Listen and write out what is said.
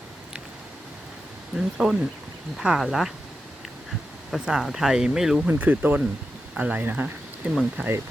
นั่นต้นผ่าละ ภาษาไทยไม่รู้มันคือต้นอะไรนะคะที่เมืองไทย